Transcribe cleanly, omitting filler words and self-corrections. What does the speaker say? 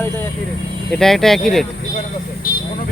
এটা একটা একই রেট।